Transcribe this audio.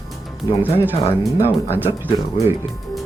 영상에 잘 안 잡히더라고요, 이게.